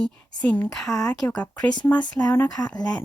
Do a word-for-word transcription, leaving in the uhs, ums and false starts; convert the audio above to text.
สินค้าเกี่ยวกับคริสต์มาสแล้วนะคะ และ